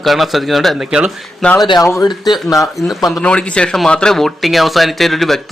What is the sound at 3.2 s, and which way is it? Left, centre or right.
Speech, left.